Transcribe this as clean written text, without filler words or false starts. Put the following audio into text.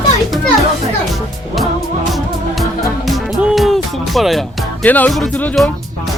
어머, 수국 봐라, 야. 얘나 얼굴을 들어줘.